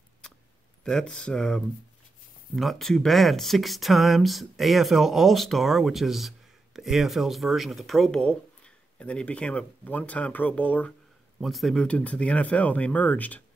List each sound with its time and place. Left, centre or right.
0.8 s speech: centre